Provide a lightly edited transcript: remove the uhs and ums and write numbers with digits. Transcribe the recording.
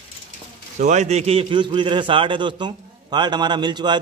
So guys देखिए ये fuse पूरी तरह से शॉर्ट है दोस्तों, फॉल्ट हमारा मिल चुका है।